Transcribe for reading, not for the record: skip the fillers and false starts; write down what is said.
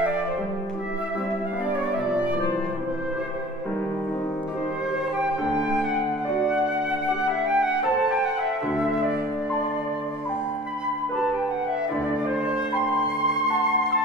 (no speech)